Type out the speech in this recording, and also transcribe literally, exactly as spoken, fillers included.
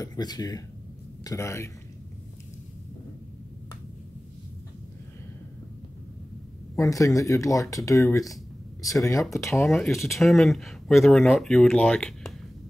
With you today. One thing that you'd like to do with setting up the timer is determine whether or not you would like